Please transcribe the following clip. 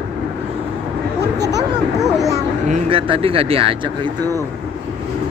Kan kita mau pulang. Enggak, tadi nggak diajak itu.